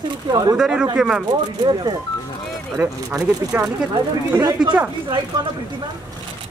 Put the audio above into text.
उधर ही रुकिए मैम। अरे अनिकेत पीछे, अनिकेत, अनिकेत पीछे। Please right corner Preeti ma'am.